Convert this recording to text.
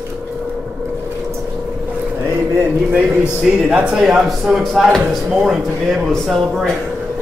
Amen. You may be seated. I tell you, I'm so excited this morning to be able to celebrate.